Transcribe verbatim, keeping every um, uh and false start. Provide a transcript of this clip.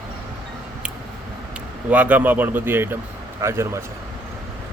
વાઘામાં પણ બધી આઈટમ હાજરમાં છે.